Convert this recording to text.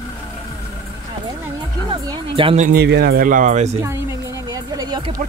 A verme, a mí aquí no viene. Ya ni viene a verla, va a ver si. Ya ni me viene a ver. Yo le digo que por